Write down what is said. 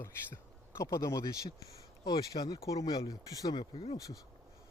İşte kapatamadığı için ağaç kendini korumaya alıyor. Püsleme yapıyor, görüyor musunuz?